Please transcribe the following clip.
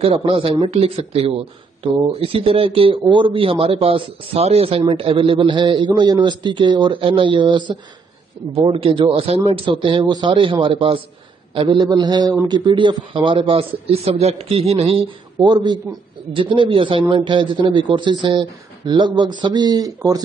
कर अपना असाइनमेंट लिख सकते हो। तो इसी तरह के और भी हमारे पास सारे असाइनमेंट अवेलेबल हैं। इग्नू यूनिवर्सिटी के और NIOS board के जो असाइनमेंट्स होते हैं वो सारे हमारे पास अवेलेबल हैं। उनकी PDF हमारे पास इस सब्जेक्ट की ही नहीं और भी जितने भी असाइनमेंट हैं, जितने भी कोर्सेज हैं, लगभग सभी कोर्सेज।